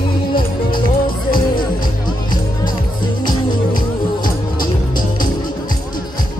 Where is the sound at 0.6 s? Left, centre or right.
Centre.